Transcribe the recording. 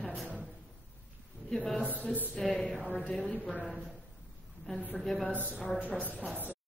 Heaven. Give us this day our daily bread, and forgive us our trespasses,